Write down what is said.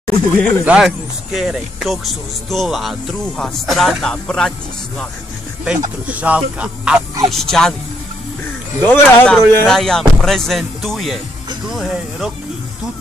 Daj. Muskere, Toxo z dola, druhá strana Bratislavy, Petržalka a Piešťany. Dobre, Adam Krajan prezentuje dlhé roky.